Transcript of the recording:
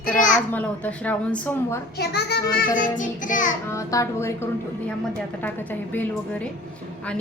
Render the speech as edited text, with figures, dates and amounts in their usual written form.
तर आज मला होता श्रावण सोमवार. तर मी इकडे ताट वगैरे करून ठेवले. यामध्ये आता टाकायचं आहे बेल वगैरे आणि.